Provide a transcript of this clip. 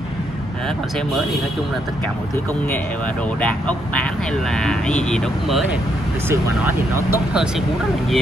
Đó, còn xe mới thì nói chung là tất cả mọi thứ công nghệ và đồ đạc, ốc tán hay là cái gì gì đó cũng mới, thì thực sự mà nói thì nó tốt hơn xe cũ rất là nhiều.